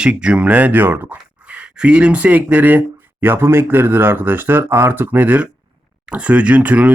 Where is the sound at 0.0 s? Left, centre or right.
Centre.